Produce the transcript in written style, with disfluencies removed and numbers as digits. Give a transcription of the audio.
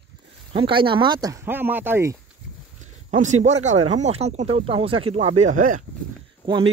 Vamos cair na mata? Olha a mata aí. Vamos embora, galera. Vamos mostrar um conteúdo pra você aqui de uma abelha velha. Com um amigo.